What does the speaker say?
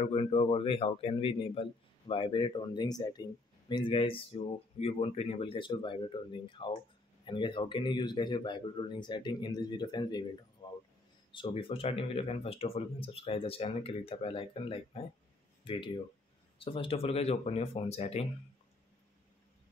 Going to talk about how can we enable vibrate on ring setting. Means guys, you want to enable guys your vibrate on ring. How and guys, how can you use guys your vibrate on ring setting? In this video friends, we will talk about. So before starting video friends, first of all you can subscribe the channel, click the bell icon, like my video. So first of all guys, open your phone setting.